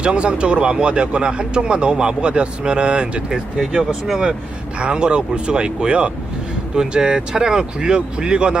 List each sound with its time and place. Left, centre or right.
0.0 s speech: right
3.6 s speech: centre
4.8 s speech: right